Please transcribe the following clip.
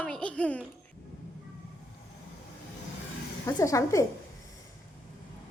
আমি। আচ্ছা, শান্তি।